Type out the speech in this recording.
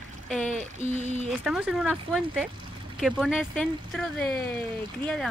Y estamos en una fuente que pone centro de cría de